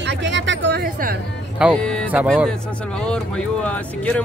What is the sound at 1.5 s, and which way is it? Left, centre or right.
Speech, centre.